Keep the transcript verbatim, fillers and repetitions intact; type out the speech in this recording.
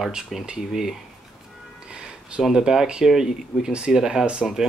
Large screen T V. So on the back here, we can see that it has some